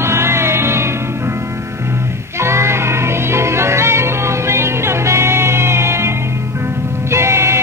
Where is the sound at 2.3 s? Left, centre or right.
Right.